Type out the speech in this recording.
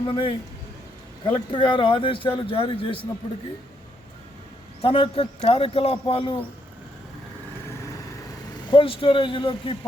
Collector గారు ఆదేశాలు జారీ చేసినప్పటికీ తన యొక్క కార్యకలాపాలు కోల్డ్ స్టోరేజీలోకి.